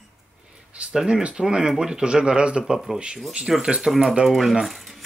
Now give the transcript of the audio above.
С остальными струнами будет уже гораздо попроще. Вот четвертая струна довольно